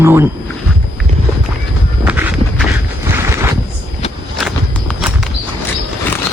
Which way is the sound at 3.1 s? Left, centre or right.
Centre.